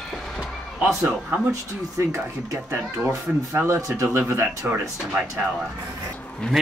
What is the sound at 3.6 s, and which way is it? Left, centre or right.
Speech, right.